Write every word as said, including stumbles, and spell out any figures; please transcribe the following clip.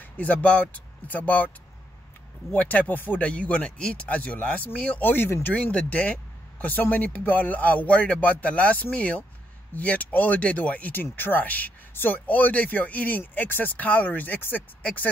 It's about, it's about what type of food are you gonna eat as your last meal, or even during the day, 'cause so many people are, are worried about the last meal, yet all day they were eating trash. So all day if you're eating excess calories, excess, excess